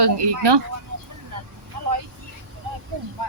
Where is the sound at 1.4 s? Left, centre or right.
Right.